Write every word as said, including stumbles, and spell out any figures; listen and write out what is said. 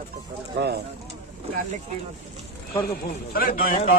हाँ, कर दो फोन। अरे।